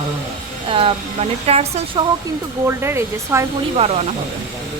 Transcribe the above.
মানে টার্সেল সহ কিন্তু গোল্ডের এই যে 6 ভরি 12 আনা হবে।